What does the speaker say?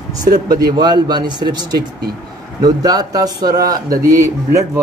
صرف په دیوال باندې صرف stick دي. نو دا تاسو سره د دې blood.